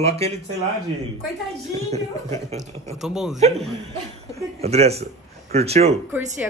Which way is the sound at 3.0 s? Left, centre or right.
Centre.